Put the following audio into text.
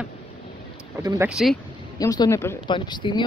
Εν τω μεταξύ, είμαι στο πανεπιστήμιο.